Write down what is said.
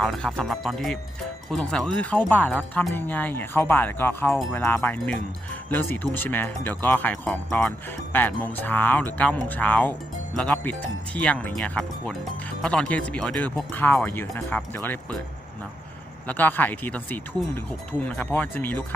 นะครับสำหรับตอนที่คุณสงสัยว่าเอ้ยเข้าบ่ายแล้วทำยังไงเนี่ยเข้าบ่ายแล้วก็เข้าเวลาบ่าย 1เลิก4 ทุ่มใช่ไหมเดี๋ยวก็ขายของตอน8โมงเช้าหรือ9โมงเช้าแล้วก็ปิดถึงเที่ยงอะไรเงี้ยครับทุกคนเพราะตอนเที่ยงจะมีออเดอร์พวกข้าวอะเยอะนะครับเดี๋ยวก็เลยเปิดเนาะ แล้วก็ขายอีกทีตอน4 ทุ่มถึง6 ทุ่มนะครับเพราะว่าจะมีลูกค้า